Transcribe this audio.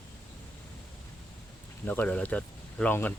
แล้วก็เดี๋ยวเราจะลองกัน